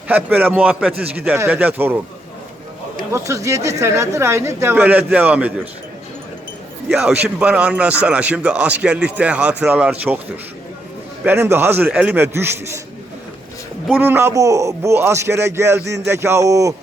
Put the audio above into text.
Hep böyle muhabbetiz gider, dede torun. 37 senedir aynı devam. Böyle devam ediyoruz. Ya şimdi bana anlatsana, şimdi askerlikte hatıralar çoktur. Benim de hazır elime düştü. Bunun bu askere geldiğindeki o.